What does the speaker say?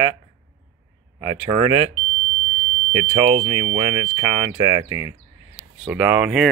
I turn it, it tells me when it's contacting. So down here,